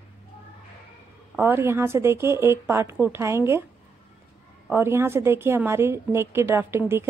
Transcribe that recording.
और यहाँ से देखिए एक पार्ट को उठाएंगे और यहाँ से देखिए हमारी नेक की ड्राफ्टिंग दिख